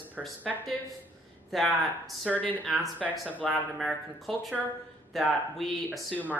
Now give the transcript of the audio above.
Perspective that certain aspects of Latin American culture that we assume are